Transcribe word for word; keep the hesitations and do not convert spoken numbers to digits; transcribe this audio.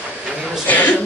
Any discussion?